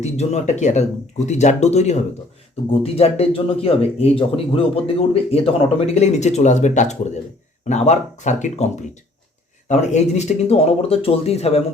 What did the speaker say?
গতির জন্য একটা কি একটা গতিজাড্য তৈরি হবে। তো তো গতিজাড্যের জন্য কি হবে, এই যখনই ঘুরে ওপর দিকে উঠবে, এ তখন অটোমেটিক্যালি নিচে চলে আসবে, টাচ করে দেবে, মানে আবার সার্কিট কমপ্লিট। তার মানে এই জিনিসটা কিন্তু অনবরত চলতেই থাকবে। এবং